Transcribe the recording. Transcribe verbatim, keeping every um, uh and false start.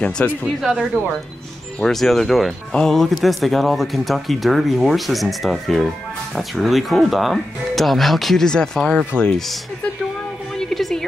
It says Please use other door. Where's the other door? Oh, look at this. They got all the Kentucky Derby horses and stuff here. That's really cool, Dom. Dom, how cute is that fireplace? It's adorable. You could just eat your